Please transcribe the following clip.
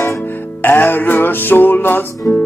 Erről szól az.